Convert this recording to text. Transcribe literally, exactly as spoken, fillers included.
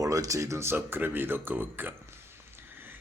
Follow ചെയ്തും subscribe ചെയ്തൊക്കെ വെക്കുക.